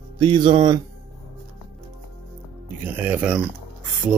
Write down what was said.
These on, you can have him float.